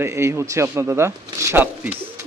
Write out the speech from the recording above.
এই হচ্ছে আপনার দাদা 7 পিস।